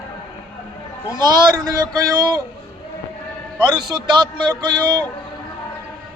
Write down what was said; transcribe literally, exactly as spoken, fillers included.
కుమారుని యొక్కయు పరిశుద్ధాత్మ యొక్కయు.